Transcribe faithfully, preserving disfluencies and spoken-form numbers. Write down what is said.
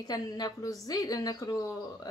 كناكلوا الزيت، ناكلوا.